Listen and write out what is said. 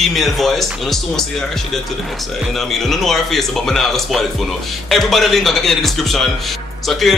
Female voice. You know, soon see her, she dead to the next side. You know what I mean? You don't know her face, but I'm not gonna spoil it for now. Everybody link I got in the description. So clearly.